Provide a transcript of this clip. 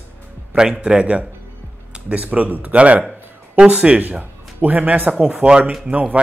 para entrega desse produto. Galera, ou seja, o Remessa Conforme não vai